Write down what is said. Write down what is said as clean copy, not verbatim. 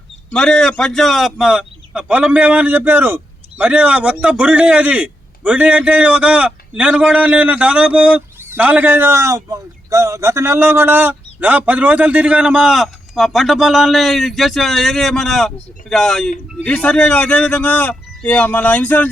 మరి పొలం బీమా అని చెప్పారు. మరి ఒత్త బురిడి, అది బురిడి అంటే ఒక నేను దాదాపు 4-5 గత నెలలో కూడా 10 రోజులు తిరిగాను మా పంట పొలాల్ని ఇది చేసే ఏది మన రీసర్వే, అదేవిధంగా మన ఇన్సూరెన్స్.